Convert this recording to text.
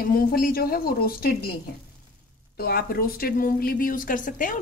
मूंगफली जो है वो रोस्टेड ली है, तो आप रोस्टेड मूंगफली भी यूज कर सकते हैं। और